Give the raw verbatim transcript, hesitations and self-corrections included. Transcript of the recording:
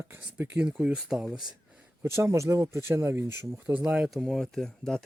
З пекінкою сталося. Хоча, можливо, причина в іншому. Хто знає, то можете дати.